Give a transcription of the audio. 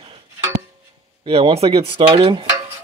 Yeah, once I get started,